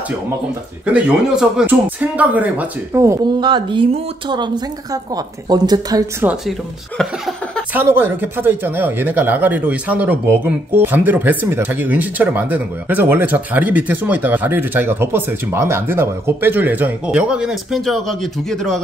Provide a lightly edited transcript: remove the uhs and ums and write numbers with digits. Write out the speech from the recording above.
엄마 껌딱지. 근데 요 녀석은 좀 생각을 해, 맞지? 뭔가 니모처럼 생각할 것 같아. 언제 탈출하지? 이러면서. 산호가 이렇게 파져 있잖아요. 얘네가 라가리로 이 산호를 머금고 반대로 뱉습니다. 자기 은신처를 만드는 거예요. 그래서 원래 저 다리 밑에 숨어 있다가 다리를 자기가 덮었어요. 지금 마음에 안 드나 봐요. 곧 빼줄 예정이고, 여각에는 스펜저 여각이 2개 들어가.